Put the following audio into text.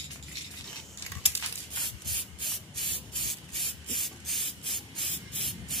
(no speech)